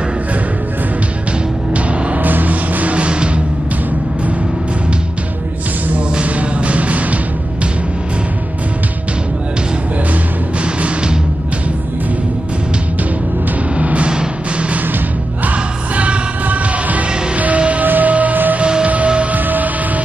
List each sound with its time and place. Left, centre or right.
2.2 s music: right
6.2 s music: right
10.6 s music: right
13.7 s music: right
17.8 s music: right
18.6 s music: right
19.3 s music: right